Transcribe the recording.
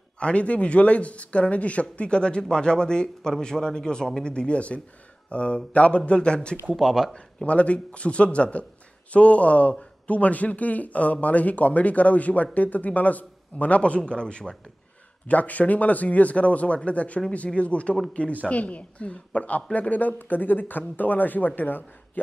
आणि ते व्हिज्युअलाइज करण्याची शक्ती कदाचित माझ्यामध्ये परमेश्वराने किंवा स्वामींनी दिली असेल, त्याबद्दल त्यांचे खूप आभार की मला ते सुचत जातं. सो तू म्हणशील की मला ही कॉमेडी करावीशी वाटते, तर ती मला मनापासून करावीशी वाटते. ज्या क्षणी मला सिरियस करावं असं वाटलं त्या क्षणी मी सिरियस गोष्ट पण केली सादर. केली आहे. पण आपल्याकडे ना कधी कधी खंत मला अशी वाटते ना की.